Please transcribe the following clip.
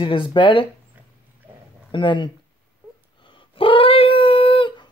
In his bed, and then.